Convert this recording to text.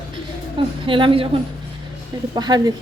এলামই যখন একটু পাহাড় দেখি।